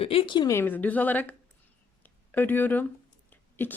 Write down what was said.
İlk ilmeğimizi düz alarak örüyorum.